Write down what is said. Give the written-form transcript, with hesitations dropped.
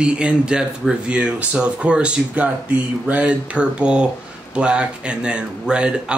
The in-depth review. So of course you've got the red, purple, black, and then red.